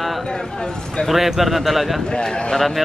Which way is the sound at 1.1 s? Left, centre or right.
Centre.